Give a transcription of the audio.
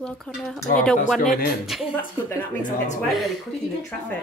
Well, Connor, or you don't want it? In. Oh, that's good then. That means I get to work really quick in the traffic.